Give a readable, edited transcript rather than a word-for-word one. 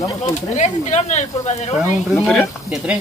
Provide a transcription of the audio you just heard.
Los tres se tiraron en el polvaderón ahí. ¿No querían? De tres.